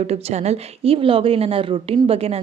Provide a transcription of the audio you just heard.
YouTube channel. ಈ ವ್ಲಾಗಲ್ಲಿ ನನ್ನ ರೊಟೀನ್ ಬಗ್ಗೆ ನಾನು.